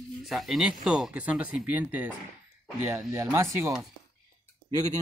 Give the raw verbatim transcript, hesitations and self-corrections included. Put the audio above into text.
O sea, en estos que son recipientes de, de almácigos, veo que tiene